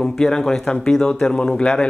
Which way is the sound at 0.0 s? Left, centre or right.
Centre.